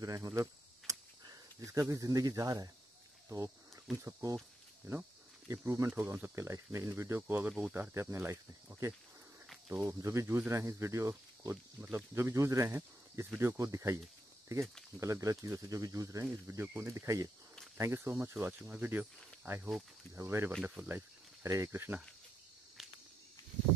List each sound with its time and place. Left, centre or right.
0.0 s cricket: right
1.2 s speech: right
3.3 s a sound: right
4.0 s speech: right
5.5 s speech: right
5.9 s speech: right
7.9 s speech: right
15.0 s speech: right
21.4 s speech: right
22.8 s cricket: centre